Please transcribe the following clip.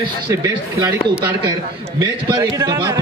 से बेस्ट खिलाड़ी को उतारकर मैच पर एक दबाव।